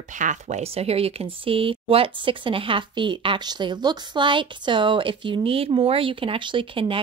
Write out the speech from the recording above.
Pathway. So here you can see what 6.5 feet actually looks like. So if you need more, you can actually connect.